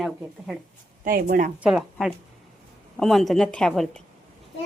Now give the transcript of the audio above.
કે હેડ તઈ બનાવ, ચલો હેડ. અમન તો નથી આવડતી.